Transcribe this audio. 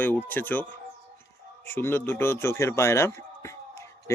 উঠছে চোখ, সুন্দর দুটো চোখের পায়রা।